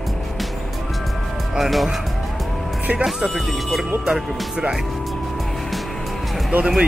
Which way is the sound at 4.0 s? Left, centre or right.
Centre.